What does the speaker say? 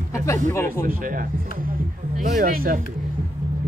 Hát menjél valahol. Na jön Sefi.